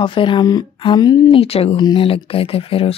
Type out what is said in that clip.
और फिर हम नीचे घूमने लग गए थे। फिर।